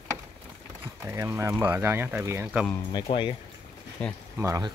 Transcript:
Để em mở ra nhé, tại vì em cầm máy quay ấy. Nha, mở nó hơi.